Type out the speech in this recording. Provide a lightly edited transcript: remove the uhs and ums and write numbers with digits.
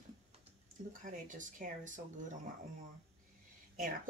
Look how that just carries so good on my arm. And I put